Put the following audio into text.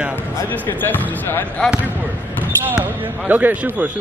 I just contested the shot. I'll shoot for it. No, okay. Okay, shoot for it. Shoot.